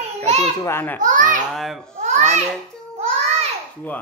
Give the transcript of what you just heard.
Cà chua chú vào ăn này. Đấy, ăn đi. Chua.